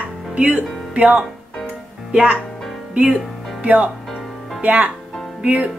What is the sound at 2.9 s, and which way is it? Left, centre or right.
Speech, right.